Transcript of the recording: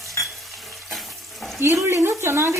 ಈರುಳ್ಳಿನೂ ಚೆನ್ನಾಗಿ.